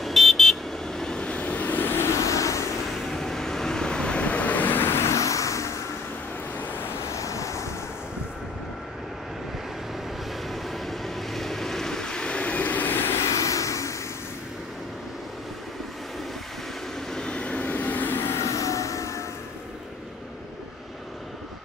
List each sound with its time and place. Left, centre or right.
0.0 s vehicle: centre; by 2.6 s left
3.1 s vehicle: centre; by 5.8 s left
7.1 s waves: left
10.5 s vehicle: centre; by 13.2 s left
13.3 s vehicle: left
17.1 s vehicle: centre; by 19.2 s left